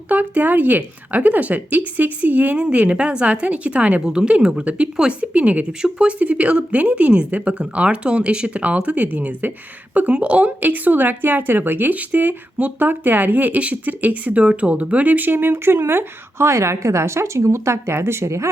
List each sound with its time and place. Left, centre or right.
0.1 s a woman's voice: right